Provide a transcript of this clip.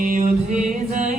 উধে যাই।